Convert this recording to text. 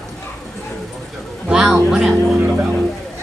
Wow, what a...